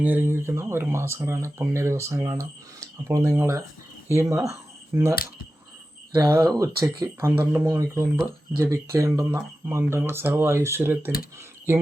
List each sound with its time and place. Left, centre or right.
0.0 s speech: right
4.9 s speech: right
6.4 s speech: right
7.3 s speech: right